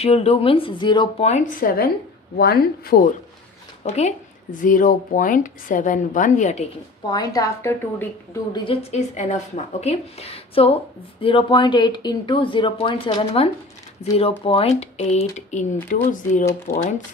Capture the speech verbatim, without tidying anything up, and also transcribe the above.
You'll do means zero point seven one four. Okay, zero point seven one we are taking. Point after two, di two digits is enough ma. Okay, so zero point eight into zero point seven one, zero point eight into zero point.